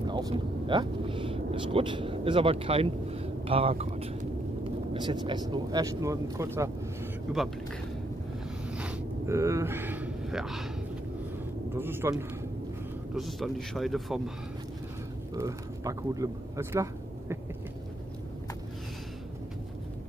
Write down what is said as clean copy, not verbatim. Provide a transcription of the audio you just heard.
Laufen, ja, ist gut, ist aber kein Paracord. Ist jetzt erst nur ein kurzer Überblick. Ja, und das ist dann die Scheide vom Backhudlem. Alles klar?